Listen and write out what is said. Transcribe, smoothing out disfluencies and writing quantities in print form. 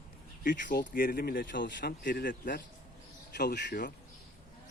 3 volt gerilim ile çalışan periledler çalışıyor.